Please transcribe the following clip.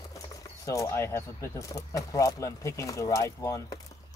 So I have a bit of a problem picking the right one.